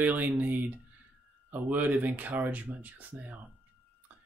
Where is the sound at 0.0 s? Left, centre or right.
Right.